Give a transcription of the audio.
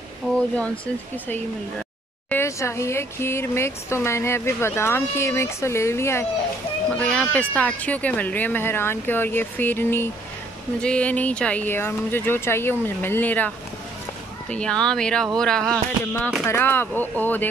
ओ Johnson's की सही मिल रहा है। चाहिए खीर मिक्स, तो मैंने अभी बादाम खीर मिक्स तो ले लिया है, मगर यहाँ पिस्ताचियो के मिल रही है मेहरान के, और ये फिरनी मुझे ये नहीं चाहिए, और मुझे जो चाहिए वो मुझे मिल नहीं रहा। तो यहाँ मेरा हो रहा है दिमाग ख़राब। ओ ओ।